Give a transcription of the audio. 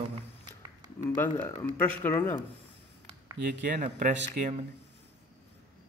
बंद प्रेस करो ना। ये किया ना, प्रेस किया मैंने।